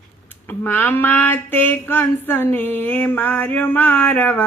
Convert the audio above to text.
મામા તે કંસને માર્યો મારા.